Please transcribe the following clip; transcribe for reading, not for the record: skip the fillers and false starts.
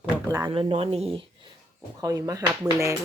บอกหลานว่านอนนี่ เขาสิมาฮับมื้อแลง